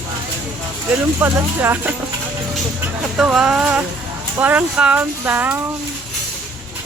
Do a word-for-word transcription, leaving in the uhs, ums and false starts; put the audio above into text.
Ganun pala siya. Katuwa. Parang countdown.